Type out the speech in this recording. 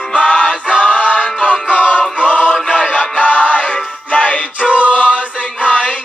Và dẫn con không một nơi lạc đài. Lạy Chúa xin hãy.